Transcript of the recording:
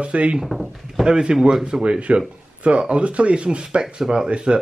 Everything works the way it should. So I'll just tell you some specs about this.